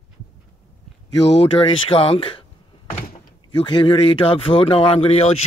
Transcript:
You dirty skunk. You came here to eat dog food. Now I'm going to yell at